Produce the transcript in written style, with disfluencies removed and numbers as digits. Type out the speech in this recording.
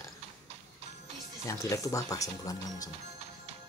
Yang jelek tuh papa, Sam, bukan kamu, Sam.